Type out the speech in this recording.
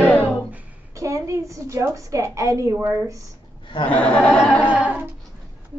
Can these jokes get any worse?